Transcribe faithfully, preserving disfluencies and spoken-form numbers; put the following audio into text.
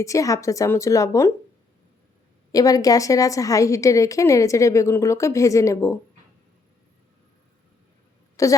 দিচ্ছি হাফ চা চামচ লবণ। এবার গ্যাসের আঁচ হাই হিটে রেখে নেড়েচেড়ে বেগুনগুলোকে ভেজে নেব। তো।